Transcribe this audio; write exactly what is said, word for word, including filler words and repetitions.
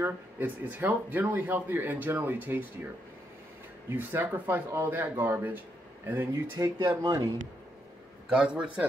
It's, it's health, generally healthier and generally tastier. You sacrifice all that garbage, and then you take that money. God's word says.